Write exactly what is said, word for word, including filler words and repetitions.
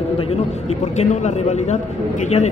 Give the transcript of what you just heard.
setenta y uno y por qué no la rivalidad que ya